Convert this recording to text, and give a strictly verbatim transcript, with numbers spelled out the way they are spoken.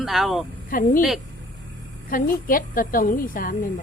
เอา คันมี เลข คันมีเก็ดก็ต้องมีสามแม่นบ่